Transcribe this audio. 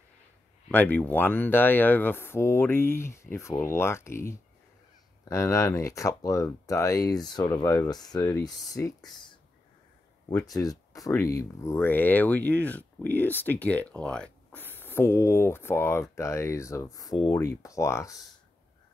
Maybe one day over 40 if we're lucky, and only a couple of days sort of over 36, which is pretty rare. We used to get like 4 or 5 days of 40 plus.